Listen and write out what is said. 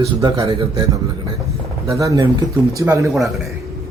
सुद्धा कार्यकर्ते आहेत आपल्याकडे. दादा, नेमकी तुमची मागणी कोणाकडे आहे?